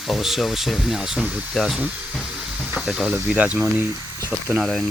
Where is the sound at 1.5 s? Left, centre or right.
Centre.